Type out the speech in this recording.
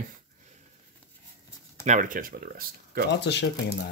Nobody cares about the rest. Go. Lots of shipping in that.